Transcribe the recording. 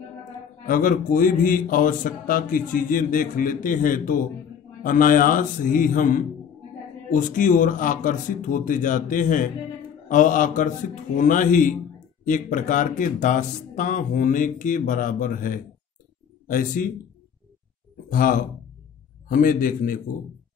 अगर कोई भी आवश्यकता की चीज़ें देख लेते हैं तो अनायास ही हम उसकी ओर आकर्षित होते जाते हैं और आकर्षित होना ही एक प्रकार के दासता होने के बराबर है। ऐसी भाव हमें देखने को।